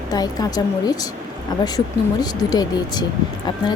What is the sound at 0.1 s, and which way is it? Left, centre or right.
Speech, centre.